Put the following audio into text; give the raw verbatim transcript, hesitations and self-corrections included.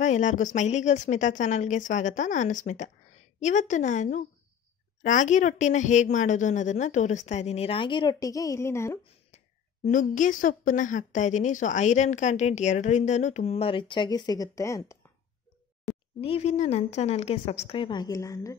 ಎಲ್ಲರಿಗೂ smiley girl Smita ಚಾನಲ್ಗೆ ಸ್ವಾಗತ. ನಾನು ಸ್ಮಿತಾ. ಇವತ್ತು ನಾನು ರಾಗಿ ರೊಟ್ಟಿನ ಹೇಗೆ ಮಾಡೋದು ಅನ್ನೋದನ್ನು ತೋರಿಸ್ತಾ ಇದ್ದೀನಿ. ರಾಗಿ ರೊಟ್ಟಿಗೆ ಇಲ್ಲಿ ನಾನು ನುಗ್ಗೆ ಸೊಪ್ಪನ್ನ ಹಾಕ್ತಾ ಇದ್ದೀನಿ. So iron content ಎರಡರಿಂದನೂ ತುಂಬ ರಿಚಾಗಿ ಸಿಗುತ್ತೆ ಅಂತ. ನೀವಿನ್ನೂ ನನ್ನ ಚಾನಲ್ಗೆ ಸಬ್ಸ್ಕ್ರೈಬ್ ಆಗಿಲ್ಲ ಅಂದರೆ